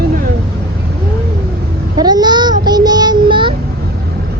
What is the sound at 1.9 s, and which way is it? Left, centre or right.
Child singing, centre.